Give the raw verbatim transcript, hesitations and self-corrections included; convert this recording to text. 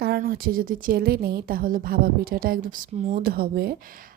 কারণ হচ্ছে যদি চেলে নেই তাহলে ভাপা পিঠাটা একদম স্মুথ হবে।